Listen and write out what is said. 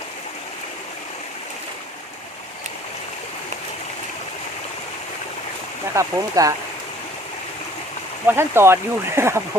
นะครับผมกะ ว่าท่านตอดอยู่นะครับผม